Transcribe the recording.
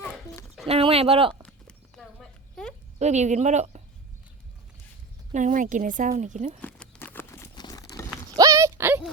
นางใหม่บ่ดอก เอ้ยบิวกินบ่ดอก นางใหม่กินในเช้านี่กินเนาะ เว้ยอะไร